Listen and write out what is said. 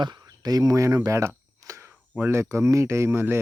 Time ಏನು ಬೇಡ, ಒಳ್ಳೆ ಕಮ್ಮಿ ಟೈಮಲ್ಲೇ.